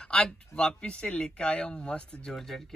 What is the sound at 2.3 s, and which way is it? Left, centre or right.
Speech, centre.